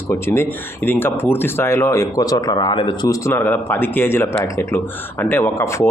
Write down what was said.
తీసుకొచ్చింది. ఇది ఇంకా పూర్తి స్థాయిలో ఎక్కువ చోట్ల రాలేదు. చూస్తున్నారు కదా, 10 కేజీల ప్యాకెట్లు అంటే ఒక 4.